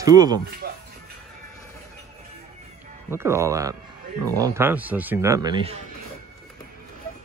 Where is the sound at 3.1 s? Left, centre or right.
Centre.